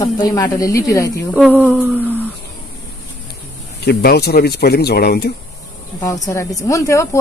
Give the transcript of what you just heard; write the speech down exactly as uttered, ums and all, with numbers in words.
सबै माटोले लिपिरहेको थियो। के बाउ छोरा बीच पहिले पनि झगडा हुन्थ्यो? बाउ छोरा बीच हुन्थ्यो।